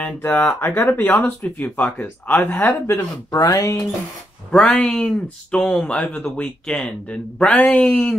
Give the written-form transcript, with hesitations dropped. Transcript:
And I gotta be honest with you fuckers, I've had a bit of a brainstorm over the weekend and brain